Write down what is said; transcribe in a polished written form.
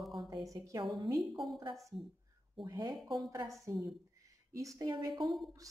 Acontece aqui, ó, um mi com um tracinho, o ré com um tracinho. Isso tem a ver com o